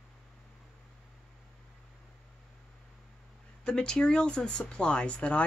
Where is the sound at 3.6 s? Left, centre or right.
Centre.